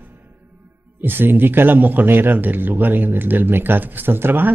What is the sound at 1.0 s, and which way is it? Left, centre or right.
Speech, right.